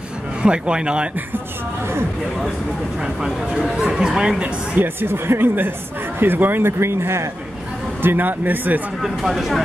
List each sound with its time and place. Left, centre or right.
0.4 s speech: centre
3.5 s speech: centre
4.7 s speech: right
6.8 s speech: right
8.0 s speech: right
9.0 s speech: centre